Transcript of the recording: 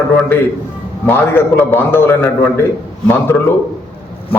మాదిగ కుల బాంధవులైనటువంటి మంత్రులు.